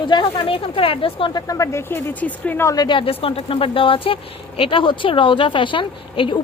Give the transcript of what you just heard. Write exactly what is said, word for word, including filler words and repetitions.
তো যাই হোক, আমি এখানকার address, contact number দেখিয়ে দিচ্ছি। স্ক্রিনে already address, contact number দেওয়া আছে। এটা হচ্ছে রওজা ফ্যাশন। এই যে।